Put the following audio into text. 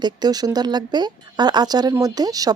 দেখতেও সুন্দর লাগবে আর আচারের মধ্যে সব।